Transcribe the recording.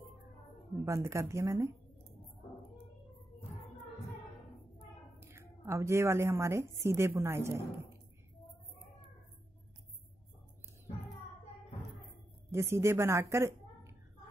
बंद कर दिया मैंने। अब ये वाले हमारे सीधे बुनाए जाएंगे। ये सीधे बनाकर।